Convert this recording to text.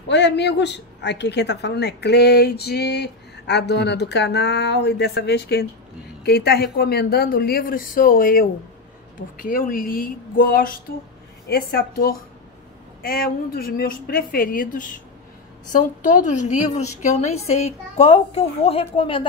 Oi, amigos, aqui quem tá falando é Cleide, a dona do canal, e dessa vez quem tá recomendando o livro sou eu, porque eu li, gosto, esse ator é um dos meus preferidos, são todos livros que eu nem sei qual que eu vou recomendar.